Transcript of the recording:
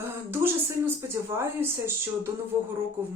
Дуже сильно сподіваюся, що до нового року в